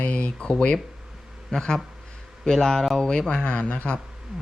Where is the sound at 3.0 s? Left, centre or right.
Centre.